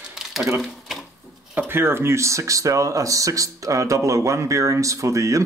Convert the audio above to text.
I got a pair of new 6001 bearings for the